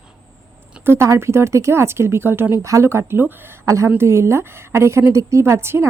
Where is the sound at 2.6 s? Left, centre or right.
Right.